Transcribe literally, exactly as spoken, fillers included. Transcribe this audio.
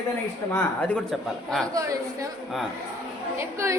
ఏదైనా ఇష్టమా? అది కూడా చెప్పాలి. ఆ. చదువుకోవడం ఇష్టం. ఆ. ఎక్కువ.